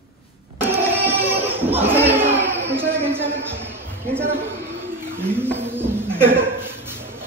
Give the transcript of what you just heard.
괜찮아, 괜찮아, 괜찮아, 괜찮아.